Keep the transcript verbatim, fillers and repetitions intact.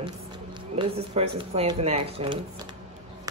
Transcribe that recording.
What is this person's plans and actions?